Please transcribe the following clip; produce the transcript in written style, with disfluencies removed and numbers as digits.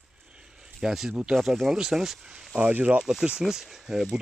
Yani siz bu taraflardan alırsanız ağacı rahatlatırsınız. Bu